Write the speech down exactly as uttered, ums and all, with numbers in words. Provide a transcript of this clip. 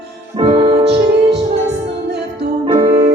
Бачиш, весна не втомилась.